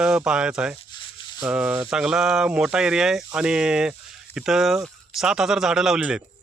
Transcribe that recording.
पाहायचा आहे. चांगला मोठा एरिया आहे आणि इथं 7,000 झाडं लावलेली आहेत.